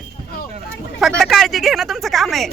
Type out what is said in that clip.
फक्त काळजी घेणं तुमचं काम आहे.